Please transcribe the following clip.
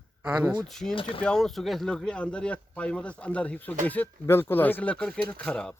اہن حظ۔ روٗد شیٖن چھُ پٮ۪وان، سُہ گژھِ لٔکرِ اَندر، یَتھ پیوَندَس اَندر ہیٚکہِ سُہ گٔژھِتھ۔ بِلکُل حظ۔ سُہ ہیٚکہِ لٔکٕر کٔرِتھ خراب۔